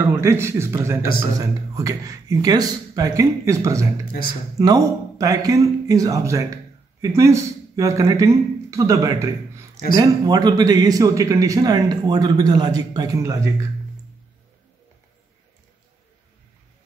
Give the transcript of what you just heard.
Voltage is present at present. Okay. In case packing is present. Yes, sir. Now packing is absent. It means you are connecting through the battery. Yes, then what will be the AC OK condition and what will be the logic, packing logic?